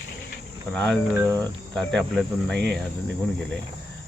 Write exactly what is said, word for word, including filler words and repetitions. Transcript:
पण आज अ, तात्या आपल्यातून नाही आहे, आज निघून गेले.